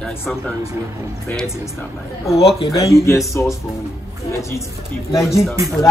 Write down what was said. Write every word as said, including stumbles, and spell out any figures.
I sometimes work on beds and stuff like that. Oh, okay. Then you I do get source from legit people. Legit people.